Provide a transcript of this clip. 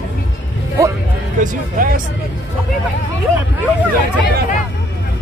Because you passed me. Okay, but you were.